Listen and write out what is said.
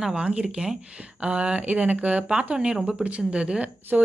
நான் வாங்கியிருக்கேன். இது எனக்கு பார்த்தோன்னே ரொம்ப பிடிச்சிருந்தது. ஸோ.